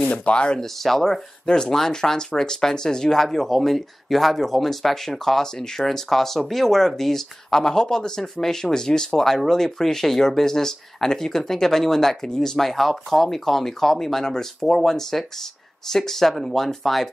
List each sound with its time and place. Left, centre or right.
0.1 s speech: left
0.6 s speech: centre
1.4 s speech: centre